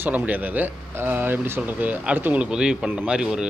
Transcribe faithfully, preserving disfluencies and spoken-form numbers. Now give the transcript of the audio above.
சொல்ல முடியாது. அது எப்படி சொல்கிறது, அடுத்தவங்களுக்கு உதவி பண்ணுற மாதிரி ஒரு.